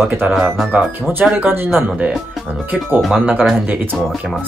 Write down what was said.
分けたらなんか気持ち悪い感じになるので、結構真ん中ら辺でいつも分けます。